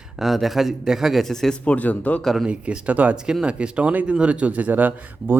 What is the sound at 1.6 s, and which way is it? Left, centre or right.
Speech, left.